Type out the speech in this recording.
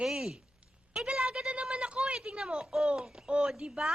Eh. Eh, dalaga na naman ako eh. Tingnan mo. Oh, di ba?